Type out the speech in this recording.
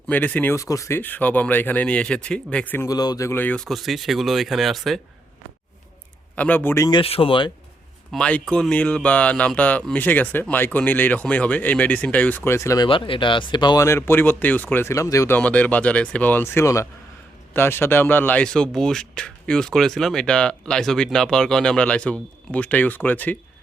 Medicine use করছি সব আমরা এখানে নিয়ে এসেছি। ভ্যাকসিনগুলো যেগুলো ইউজ করছি সেগুলো এখানে আছে। আমরা বুডিংয়ের সময় মাইকোনিল বা নামটা মিশে গেছে, মাইকোনিল এইরকমই হবে, এই মেডিসিনটা ইউজ করেছিলাম এবার। এটা সেপাওয়ানের পরিবর্তে ইউজ করেছিলাম, যেহেতু আমাদের বাজারে সেপাওয়ান ছিল না। তার সাথে আমরা লাইসো বুস্ট ইউজ করেছিলাম, এটা লাইসোভিট না পাওয়ার কারণে আমরা লাইসো বুস্টটা ইউজ করেছি।